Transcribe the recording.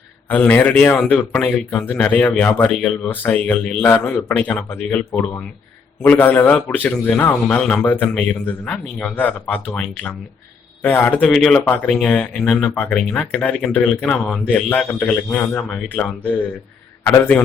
அதில் நேரடியாக வந்து விற்பனைகளுக்கு வந்து நிறைய வியாபாரிகள், விவசாயிகள் எல்லாருமே விற்பனைக்கான பதிவுகள் போடுவாங்க. உங்களுக்கு அதில் ஏதாவது பிடிச்சிருந்ததுன்னா, அவங்க மேலே நம்பகத்தன்மை இருந்ததுன்னா நீங்கள் வந்து அதை பார்த்து வாங்கிக்கலாமுங்க. இப்போ அடுத்த வீடியோவில் பார்க்குறீங்க என்னென்னு பார்க்குறீங்கன்னா, கிடாரி கன்றுகளுக்கு நம்ம வந்து எல்லா கன்றுகளுக்குமே வந்து நம்ம வீட்டில் வந்து அடர் தீவனம்.